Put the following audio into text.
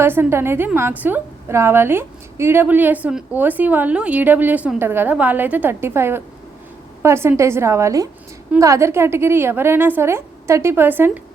అనేది మార్క్స్ రావాలి. EWS, OC వాళ్ళు ఈడబ్ల్యూఎస్ ఉంటుంది కదా, వాళ్ళైతే 35% రావాలి. ఇంకా అదర్ కేటగిరీ ఎవరైనా సరే 30%.